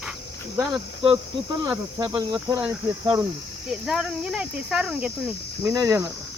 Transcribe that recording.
तू जा ना, तू चल ना आता स्वयंपाक चल आणि ते काढून दे. ते झाडून घे, नाही ते सारून घे तुम्ही. मी नाही देणार.